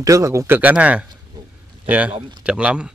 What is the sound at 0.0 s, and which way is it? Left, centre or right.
Speech, right.